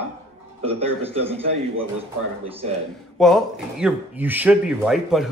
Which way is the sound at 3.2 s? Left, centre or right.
Centre.